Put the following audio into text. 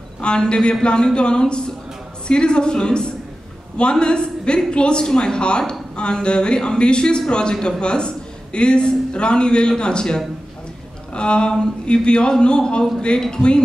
And we are planning to announce series of films. One is very close to my heart and a very ambitious project of us is Rani Velu Nachiyar. If we all know how great queen